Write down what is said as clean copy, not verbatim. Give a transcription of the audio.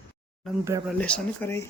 આનંદભાઈ આપણા લેસન કરે.